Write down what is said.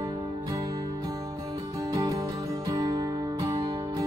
(no speech)